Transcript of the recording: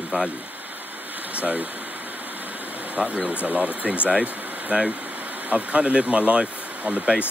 Value. So that rules a lot of things out. Now, I've kind of lived my life on the basis